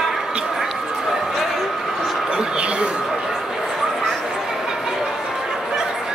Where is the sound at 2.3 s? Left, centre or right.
Right.